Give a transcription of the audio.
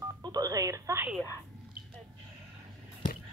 غير صحيح.